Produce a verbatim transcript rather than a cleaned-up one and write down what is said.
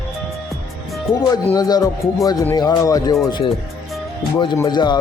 ખૂબ જ નજારો ખૂબ જ નિહાળવા જેવો છે, ખૂબ જ મજા.